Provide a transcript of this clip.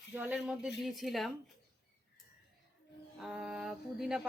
জলের মধ্যে দিয়েছিলাম পুদিনা।